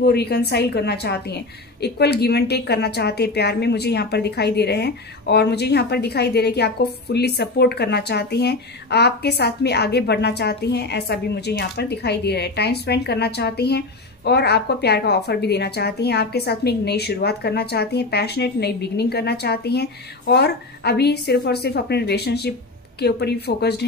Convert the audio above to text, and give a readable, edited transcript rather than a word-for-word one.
वो रिकनसाइल करना चाहती हैं, equal give and take करना चाहते हैं प्यार में, मुझे यहाँ पर दिखाई दे रहे हैं। और मुझे यहाँ पर दिखाई दे रहा है कि आपको फुल्ली सपोर्ट करना चाहती हैं, आपके साथ में आगे बढ़ना चाहती हैं, ऐसा भी मुझे यहाँ पर दिखाई दे रहा है। टाइम स्पेंड करना चाहती हैं और आपको प्यार का ऑफर भी देना चाहती हैं, आपके साथ में एक नई शुरुआत करना चाहती हैं, पैशनेट नई बिगनिंग करना चाहती हैं और अभी सिर्फ और सिर्फ अपने रिलेशनशिप के ऊपर ही फोकस्ड।